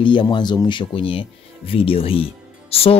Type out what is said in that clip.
Mwanzo mwisho kwenye video hii. So.